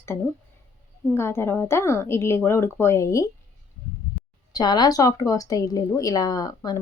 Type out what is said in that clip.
ఇంకా తర్వాత ఇడ్లీ కూడా ఉడికిపోయాయి. చాలా సాఫ్ట్గా వస్తాయి ఇడ్లీలు. ఇలా మనం.